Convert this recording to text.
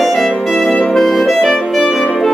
(no speech)